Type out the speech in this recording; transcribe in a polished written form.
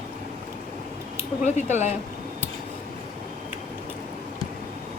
ওগুলো তিতা লাগে।